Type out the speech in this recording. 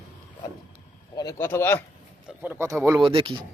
পরে কথা, তারপরে কথা বলবো দেখি।